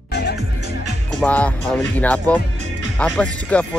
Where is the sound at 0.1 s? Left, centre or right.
Left.